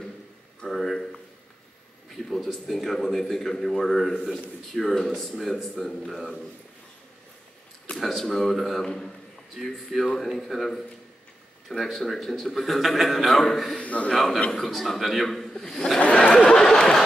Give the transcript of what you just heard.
Are people just think of when they think of New Order? There's The Cure and The Smiths and Depeche Mode. Do you feel any kind of connection or kinship with those bands? No, Not at all. No, couldn't stand any of them.